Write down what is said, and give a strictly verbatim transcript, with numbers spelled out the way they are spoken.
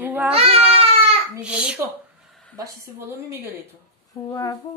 Voar, voar. Miguelito, baixa esse volume, Miguelito. Voar, voar.